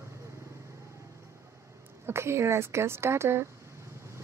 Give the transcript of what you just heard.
Okay, let's get started.